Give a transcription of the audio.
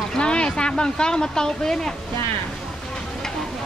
ហ្នឹងហើយ សាបឹងកងមកតូបវានេះ ចា។